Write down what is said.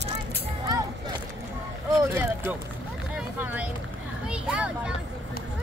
Oh yeah, go. They're fine. Wait, Alex.